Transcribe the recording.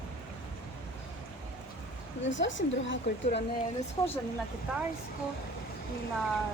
Не зовсім друга культура, не схожа ні на китайську, ні на